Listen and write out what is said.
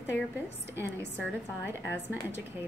Therapist and a certified asthma educator.